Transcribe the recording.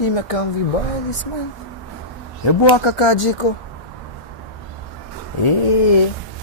Imekam vibaya this month. Hebu waka kajiko. Eh.